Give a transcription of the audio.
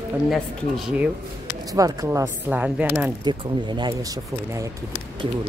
والناس كيجيو تبارك الله الصلاة على النبي. أنا نديكم لهنايا، شوفوا هنايا كي.